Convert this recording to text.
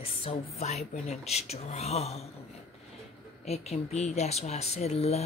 It's so vibrant and strong. It can be, that's why I said love.